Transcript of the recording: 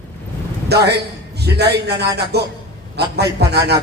Dahil sila'y nananagot at may pananagot.